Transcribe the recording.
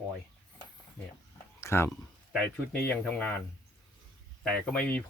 อย ครับ แต่ชุดนี้ยังทำงาน แต่ก็ไม่มี